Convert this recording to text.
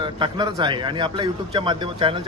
टाकणारच आहे आणि आपल्या यूट्यूबच्या माध्यम चॅनलच्या.